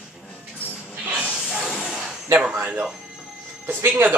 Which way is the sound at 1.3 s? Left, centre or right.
Centre.